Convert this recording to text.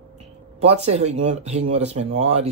Pode ser ranhuras menores,